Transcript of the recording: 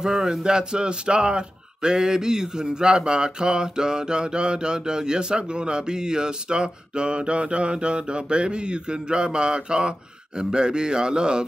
And that's a start. Baby, you can drive my car. Da, da, da, da, da. Yes, I'm gonna be a star. Da, da, da, da, da. Baby, you can drive my car. And baby, I love.